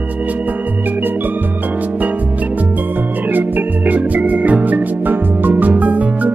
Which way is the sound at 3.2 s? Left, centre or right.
Right.